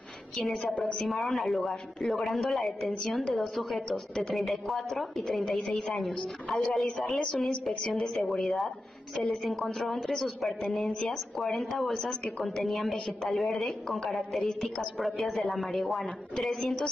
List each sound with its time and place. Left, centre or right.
0.9 s speech: centre